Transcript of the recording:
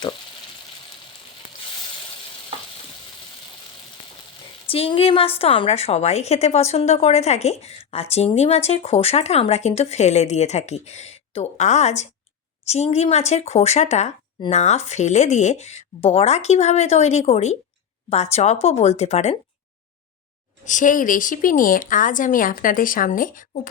চিংড়ি মাছ তো আমরা সবাই খেতে পছন্দ করে থাকি, আর চিংড়ি মাছের খোসাটা আমরা কিন্তু ফেলে দিয়ে থাকি। তো আজ চিংড়ি মাছের খোসাটা না ফেলে দিয়ে বড়া কিভাবে তৈরি করি বা চপও বলতে পারেন, সেই রেসিপি নিয়ে আজ আমি আপনাদের সামনে।